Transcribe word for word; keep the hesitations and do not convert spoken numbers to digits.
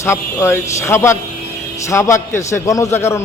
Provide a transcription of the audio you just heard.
শাহবাগ শাহবাগকে সে গণজাগরণ।